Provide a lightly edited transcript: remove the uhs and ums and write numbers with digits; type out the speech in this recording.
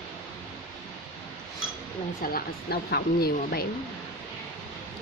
Ăn xà lách đậu phộng nhiều mà béo.